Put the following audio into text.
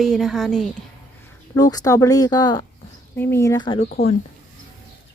นะคะนี่ ลูกสตรอเบอรี่ก็ไม่มีแล้วค่ะทุกคน